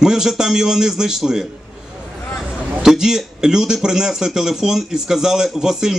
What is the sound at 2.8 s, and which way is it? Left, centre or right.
Speech, centre.